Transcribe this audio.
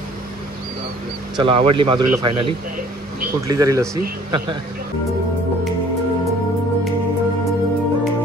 चला, आवडली माधुरीला फायनली कुठली तरी लस्सी.